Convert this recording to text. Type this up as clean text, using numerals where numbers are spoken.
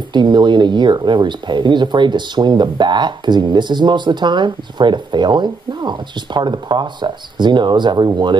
50 million a year, whatever he's paid. He's afraid to swing the bat because he misses most of the time. He's afraid of failing? No, it's just part of the process. Because he knows every one.